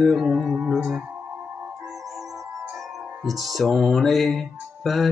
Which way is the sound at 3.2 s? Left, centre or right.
Centre.